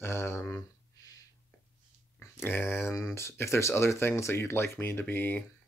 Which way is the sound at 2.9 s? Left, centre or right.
Left.